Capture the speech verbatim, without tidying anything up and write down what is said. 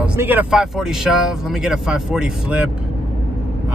Let me get a five forty shove. Let me get a five forty flip.